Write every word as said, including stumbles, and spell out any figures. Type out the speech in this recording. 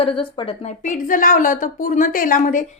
गरजच पडत नाही. पीठ जर लावलं तर पूर्ण तेलामध्ये.